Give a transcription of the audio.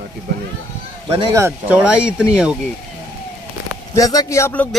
बनेगा, चौड़ाई इतनी होगी। जैसा कि आप लोग।